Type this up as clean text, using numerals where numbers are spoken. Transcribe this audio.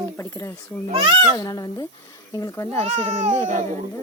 படிக்கிற சூழ்நிலை இருக்குது. அதனால் வந்து எங்களுக்கு வந்து அரசிடமிருந்து ஏதாவது வந்து.